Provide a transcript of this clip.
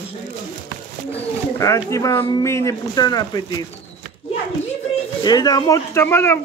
Κάτι μα μείνει πουτάνα πετή. Γαμώ τα μάνα.